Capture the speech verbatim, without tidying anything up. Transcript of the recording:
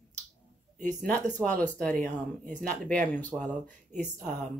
It's not the swallow study. Um, it's not the barium swallow. It's um.